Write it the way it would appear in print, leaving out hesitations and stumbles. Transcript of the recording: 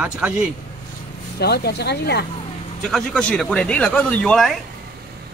Tsis qab zib. Tsis qab zib li. Tsis qab zib koj sim lawm kuv daim dib lawm koj yuav lawm.